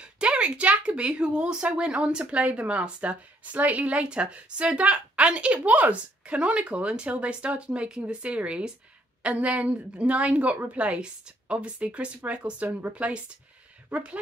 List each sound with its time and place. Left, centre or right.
0.0 s a woman's voice: centre